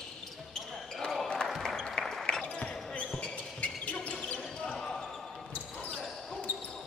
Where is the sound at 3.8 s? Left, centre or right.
Left.